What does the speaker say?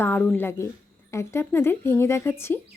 দারুণ লাগে। একটা আপনাদের ভেঙে দেখাচ্ছি।